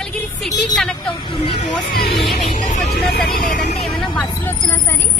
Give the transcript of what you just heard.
Mangalagiri city connect అవుతుంది. Mostly ఏ vehicles వచ్చినా సరే, లేదంటే ఏమైనా బస్సులు వచ్చినా సరే.